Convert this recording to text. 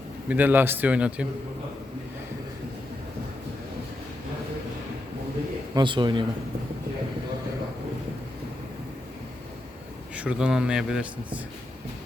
Bir de lastiği oynatayım. Nasıl oynuyor? Şuradan anlayabilirsiniz.